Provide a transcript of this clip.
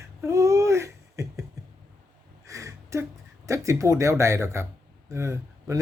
โอ้ย จักสิพูดแนวใดดอกครับ เออมัน